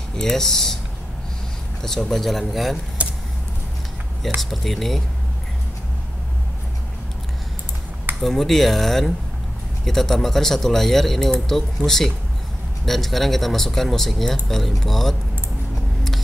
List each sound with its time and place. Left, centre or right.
0.2 s speech: centre
1.8 s speech: centre
3.0 s a sound: right
4.4 s speech: centre
8.2 s speech: centre